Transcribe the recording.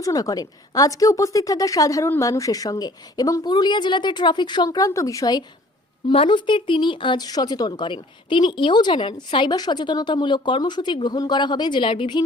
আলোচনা করেন আজকে উপস্থিত থাকা সাধারণ মানুষের সঙ্গে এবং পুরুলিয়া জেলাতে ট্রাফিক সংক্রান্ত বিষয়ে মানুষদের তিনি আজ সচেতন করেন। তিনি এও জানান, সাইবার সচেতনতামূলক কর্মসূচি গ্রহণ করা হবে জেলার বিভিন্ন।